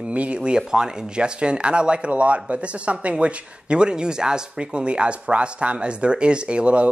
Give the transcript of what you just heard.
Immediately upon ingestion, and I like it a lot, but this is something which you wouldn't use as frequently as piracetam, as there is a little